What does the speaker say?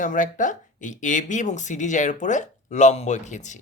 আমরা একটা এই এবি এবং সিডি জ্যায়ের উপরে লম্ব এঁকেছি।